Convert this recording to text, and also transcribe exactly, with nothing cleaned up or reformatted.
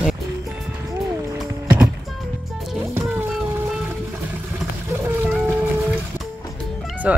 So,